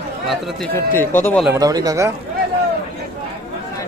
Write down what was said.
মাত্র 63। কত বলে মোটামুটি কাকা?